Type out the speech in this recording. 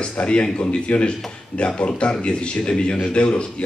Estaría en condiciones de aportar 17 millones de euros.